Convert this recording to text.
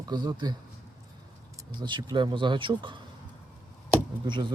Показати. Зачіпляємо за гачок. Дуже.